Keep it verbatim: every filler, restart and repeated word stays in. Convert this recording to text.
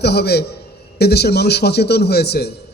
হবে, এদেশের মানুষ সচেতন হয়েছে।